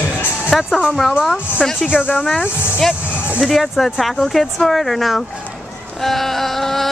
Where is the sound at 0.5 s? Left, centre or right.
Centre.